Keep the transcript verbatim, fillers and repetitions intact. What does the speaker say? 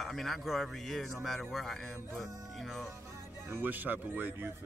I mean, I grow every year, no matter where I am, but, you know. In which type of way do you feel?